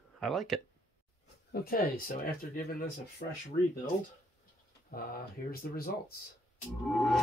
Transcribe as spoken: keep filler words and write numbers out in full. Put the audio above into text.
I like it. Okay, so after giving this a fresh rebuild, uh, here's the results.